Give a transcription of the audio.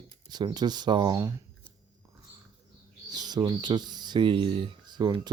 0.2 0.4 0.